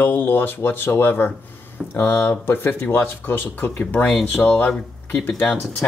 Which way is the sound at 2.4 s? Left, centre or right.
Left.